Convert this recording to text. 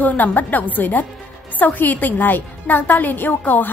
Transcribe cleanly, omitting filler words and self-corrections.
Thương nằm bất động dưới đất. Sau khi tỉnh lại, nàng ta liền yêu cầu.